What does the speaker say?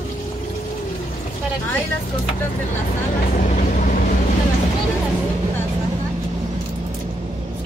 Ay, las cositas de las alas. Las puntas, ajá.